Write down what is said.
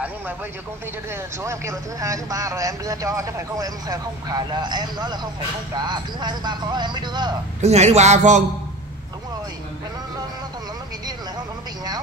Nhưng mà bây giờ công ty cho đưa xuống em kêu là thứ hai thứ ba rồi em đưa cho, chứ phải không em không phải là em nói là không phải không trả, thứ hai thứ ba có em mới đưa. Thứ hai thứ ba phải không? Đúng rồi, nó bị điên là không, nó bị ngáo.